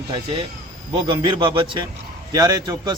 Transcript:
થાય છે. બહુ ગંભીર બાબત છે. ત્યારે ચોક્કસ.